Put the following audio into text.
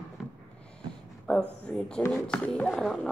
But if you didn't see, I don't know.